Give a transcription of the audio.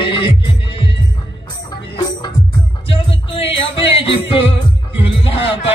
जब तू अबे यीशु दुल्हा।